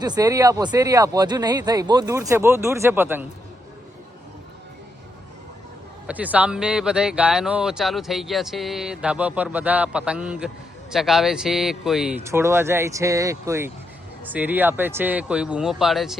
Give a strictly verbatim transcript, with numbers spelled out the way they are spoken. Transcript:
હજુ શેરી આપો, શેરી આપો, હજુ નહીં થઈ, બહુ દૂર છે, બહુ દૂર છે પતંગ. પછી સામે બધા ગાયનો ચાલુ થઈ ગયા છે. ધાબા પર બધા પતંગ ચકાવે છે, કોઈ છોડવા જાય છે, કોઈ શેરી આપે છે, કોઈ બૂમો પાડે છે.